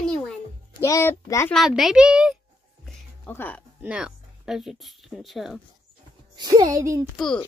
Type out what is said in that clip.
Anyone. Yep, that's my baby. Okay, now, as you can tell, 7 foot.